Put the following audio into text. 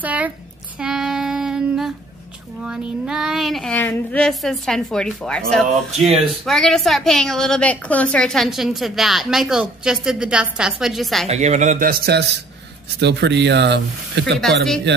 Sir, 10:29, and this is 10:44. So Oh, cheers. We're going to start paying a little bit closer attention to that. Michael just did the dust test. What'd you say? I gave another dust test. Still pretty, picked up quite a bit. Yeah.